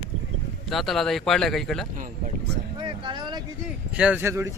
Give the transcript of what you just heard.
दाताला आता एक पाडलाय का इकडला? ह्या जोडीची.